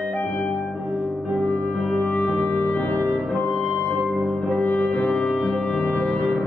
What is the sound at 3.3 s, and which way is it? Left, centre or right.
Music, left.